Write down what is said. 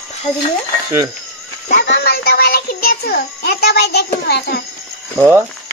फालिदिने? बाबा, मैले तपाईँलाई खिच्दैछु, यहाँ तपाईँ देख्नु भएको छ। हो।